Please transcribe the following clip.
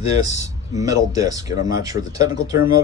This metal disc, and I'm not sure the technical term of